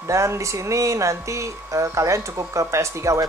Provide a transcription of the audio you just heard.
Dan di sini nanti kalian cukup ke PS3 web.